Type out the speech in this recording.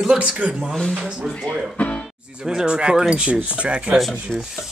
It looks good, Mommy. Where's Boyo? These are recording shoes. Tracking shoes.